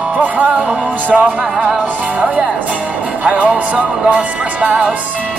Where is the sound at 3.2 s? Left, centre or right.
Right.